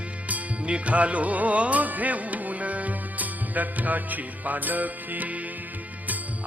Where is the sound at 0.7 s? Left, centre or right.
Right.